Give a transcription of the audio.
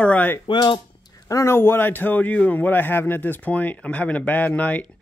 All right, well, I don't know what I told you and what I haven't at this point. I'm having a bad night.